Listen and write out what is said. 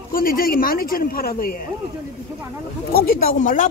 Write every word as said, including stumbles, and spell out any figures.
근데 저기 만 이천 원 팔아도 예. 꼭지 따고 말라.